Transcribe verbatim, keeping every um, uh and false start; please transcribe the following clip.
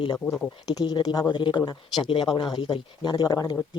लपवू नको. तिथी व्रती भाव धरी रे करुणा शांती दया पावना हरी करी. ज्ञानदेवा प्रमाण निवृत्ती.